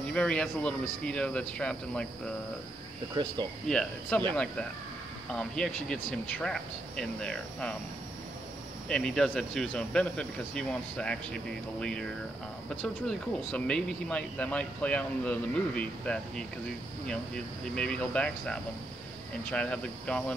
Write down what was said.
You remember he has a little mosquito that's trapped in like the crystal. Yeah, it's something like that. He actually gets him trapped in there. And he does that to his own benefit because he wants to actually be the leader. But so it's really cool. So maybe that might play out in the movie that because maybe he'll backstab him and try to have the gauntlet.